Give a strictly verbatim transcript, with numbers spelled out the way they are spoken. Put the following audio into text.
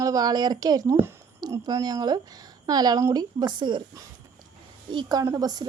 ഞങ്ങൾ വാളയാർക്കായിരുന്നു. അപ്പോൾ ഞങ്ങൾ നാലാളും കൂടി ബസ് കയറി. ഈ കാണുന്ന ബസ്സിൽ.